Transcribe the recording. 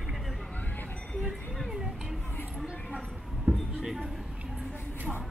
Şey.